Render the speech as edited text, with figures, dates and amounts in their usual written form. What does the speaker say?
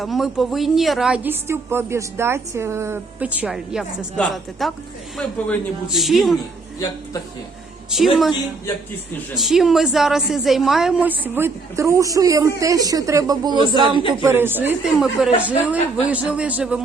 Ми повинні радістю побіждати печаль, як це сказати, так? Ми повинні бути вільні, як птахи. Легкі, як ті сніжинки. Чим ми зараз і займаємось, витрушуємо те, що треба було зранку пережити. Ми пережили, вижили, живемо.